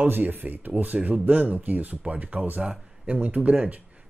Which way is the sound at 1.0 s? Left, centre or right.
Right.